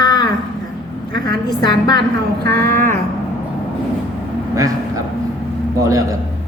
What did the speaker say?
อาหารอีสานบ้านเฮาค่ะ มาครับ บอกแล้วกัน